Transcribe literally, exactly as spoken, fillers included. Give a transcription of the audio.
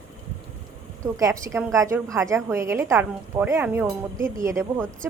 তো ক্যাপসিকাম গাজর ভাজা হয়ে গেলে তারপরে আমি ওর মধ্যে দিয়ে দেবো হচ্ছে।